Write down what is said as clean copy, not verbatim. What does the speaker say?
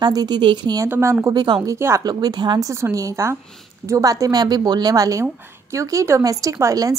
दीदी देख रही हैं तो मैं उनको भी कहूँगी कि आप लोग भी ध्यान से सुनिएगा जो बातें मैं अभी बोलने वाली हूँ, क्योंकि डोमेस्टिक वायलेंस।